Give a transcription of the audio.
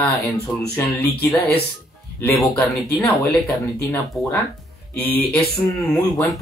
En solución líquida, es levocarnitina o L-carnitina pura, y es un muy buen